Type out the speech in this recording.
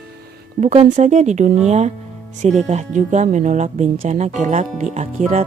Bukan saja di dunia, sedekah juga menolak bencana kelak di akhirat.